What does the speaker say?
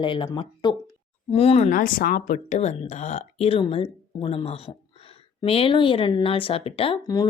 மட்டும் 3 நாள் சாப்பிட்டு வந்தால் இருமல் குணமாகும். மேலும் 2 நாள் சாப்பிட்டா முழு.